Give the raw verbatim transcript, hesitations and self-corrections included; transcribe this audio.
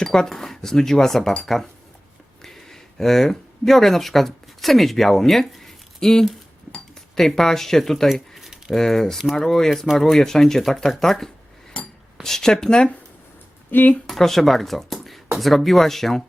Przykład znudziła zabawka. Biorę na przykład, chcę mieć białą, nie? I w tej paście tutaj smaruję, smaruję wszędzie, tak, tak, tak. Szczepnę i proszę bardzo, zrobiła się.